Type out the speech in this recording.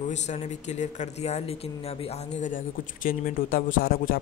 Rohit sir ने भी clear कर दिया है, लेकिन अभी आगे का जाके कुछ चेंजमेंट होता है वो सारा कुछ आप।